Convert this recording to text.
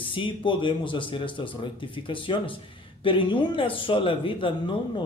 Sí podemos hacer estas rectificaciones, pero en una sola vida no nos